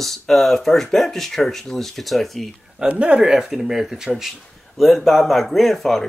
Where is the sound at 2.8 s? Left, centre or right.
Right.